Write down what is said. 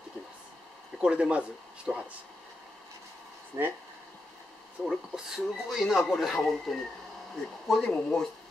いきます。これでまず一鉢ですね。それすごいな、これは本当に。でここにももう。